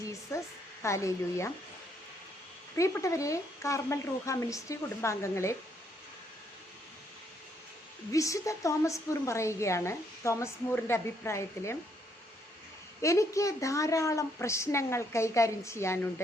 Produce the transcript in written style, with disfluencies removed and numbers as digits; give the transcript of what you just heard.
Jesus. Hallelujah. പ്രിയപ്പെട്ടവരെ, Carmel റൂഹ ministry കുടുംബാംഗങ്ങളെ, വിശുദ്ധ തോമസ് മൂർ പറയുകയാണ്, തോമസ് മൂറിന്റെ അഭിപ്രായത്തിൽ എനിക്ക് ധാരാളം പ്രശ്നങ്ങൾ കൈകാര്യം ചെയ്യാനുണ്ട്.